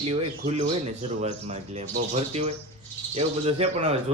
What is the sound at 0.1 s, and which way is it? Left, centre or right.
Speech, centre.